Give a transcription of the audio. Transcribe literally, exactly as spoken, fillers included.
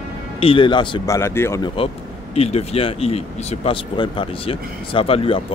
Il est là à se balader en Europe, il devient, il, il se passe pour un Parisien, ça va lui apporter.